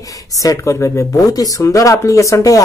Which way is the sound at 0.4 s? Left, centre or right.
Left.